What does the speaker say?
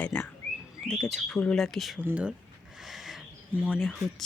না। দেখেছো ফুলগুলা কি সুন্দর মনে হচ্ছে।